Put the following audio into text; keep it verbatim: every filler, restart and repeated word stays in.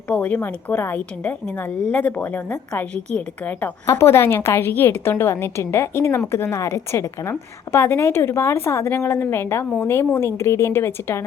ഇപ്പോൾ ഒരു മണിക്കൂറായിട്ടുണ്ട്. ഇനി നല്ലതുപോലെ ഒന്ന് കഴുകിയെടുക്കുക കേട്ടോ. അപ്പോൾ ഇതാ ഞാൻ കഴുകി എടുത്തുകൊണ്ട് വന്നിട്ടുണ്ട്. ഇനി നമുക്കിതൊന്ന് അരച്ചെടുക്കണം. അപ്പോൾ അതിനായിട്ട് ഒരുപാട് സാധനങ്ങളൊന്നും വേണ്ട, മൂന്നേ മൂന്ന് ഇൻഗ്രീഡിയൻറ്റ് വെച്ചിട്ടാണ്.